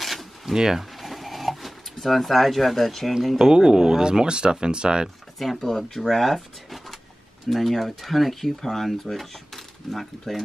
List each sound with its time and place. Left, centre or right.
0.0 s zipper: centre
0.5 s speech: centre
0.9 s a sound: centre
3.3 s speech: right
5.6 s speech: centre